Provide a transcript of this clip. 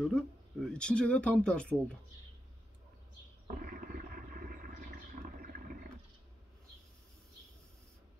İçince de tam tersi oldu.